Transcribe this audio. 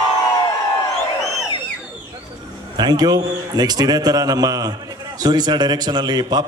Thank you. Next ಇದೇ ಥರ ನಮ್ಮ ಸೂರಿ ಸರ್ ಡೈರೆಕ್ಷನಲ್ಲಿ ಪಾಪ್.